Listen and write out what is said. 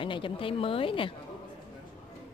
Này Trâm thấy mới nè.